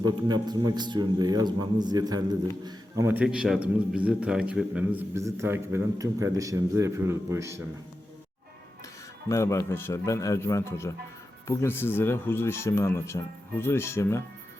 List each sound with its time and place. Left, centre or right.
0.0 s a man's voice: centre
9.3 s speech: centre